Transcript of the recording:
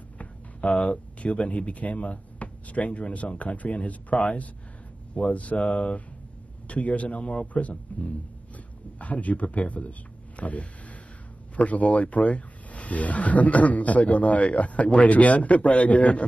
Cuba, and he became a stranger in his own country, and his prize was 2 years in El Morro prison. How did you prepare for this, Javier? First of all, I pray. Yeah. And second, I pray again? Pray again.